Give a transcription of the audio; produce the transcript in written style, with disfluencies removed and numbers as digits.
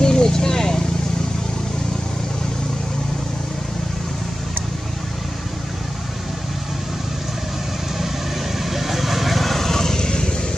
មួយឆ្កែ។